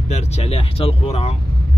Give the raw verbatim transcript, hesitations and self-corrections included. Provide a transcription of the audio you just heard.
دارت عليها حتى القرعة.